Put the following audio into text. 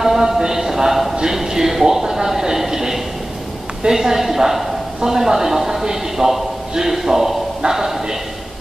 番電車は準急大阪梅田行きです。停車駅は曽根までの各駅と十三、中区です。